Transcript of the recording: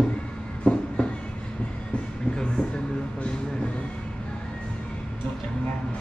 Anh Cường em xem được, coi em này được không? Em ngang.